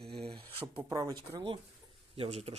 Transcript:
Щоб поправити крило, я вже трошки.